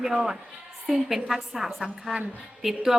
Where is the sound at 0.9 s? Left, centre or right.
Centre.